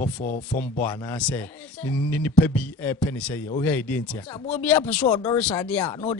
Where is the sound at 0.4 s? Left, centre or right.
Centre.